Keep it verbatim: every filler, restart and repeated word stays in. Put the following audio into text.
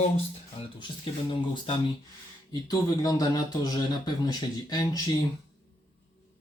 Ghost, ale tu wszystkie będą ghostami. I tu wygląda na to, że na pewno siedzi Enchi.